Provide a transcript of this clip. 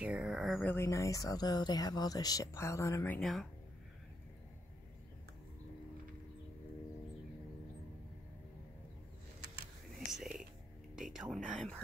Here are really nice, although they have all this shit piled on them right now. And I say Daytona and